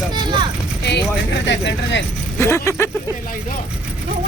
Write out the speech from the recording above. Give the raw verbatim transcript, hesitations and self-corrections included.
Centre jack, centre jack. ಇದು.